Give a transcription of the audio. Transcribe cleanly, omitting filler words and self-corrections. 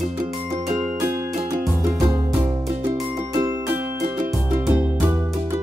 (no speech)